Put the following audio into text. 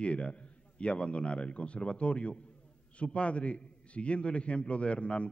Y abandonara el conservatorio, su padre, siguiendo el ejemplo de Hernán